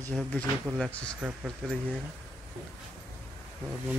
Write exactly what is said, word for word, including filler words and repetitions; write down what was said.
जो है वीडियो को लाइक सब्सक्राइब करते रहिएगा। और।